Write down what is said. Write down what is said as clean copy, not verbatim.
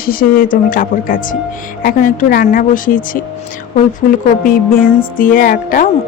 শেষে যেহেতু আমি কাপড় কাচি। এখন একটু রান্না বসিয়েছি, ওই ফুলকপি বিনস দিয়ে একটা।